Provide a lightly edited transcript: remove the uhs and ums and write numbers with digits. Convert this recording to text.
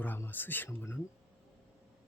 아마 쓰시는 분은.